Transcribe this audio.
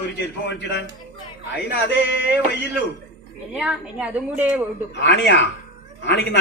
ഒരു ചെരുപ്പ് മേടിച്ചിടാൻ അതിനതേ വയ്യല്ലോ. ഇനി അതും കൂടെ വേണ്ടു. ആണിയാ, ആണിക്ക്.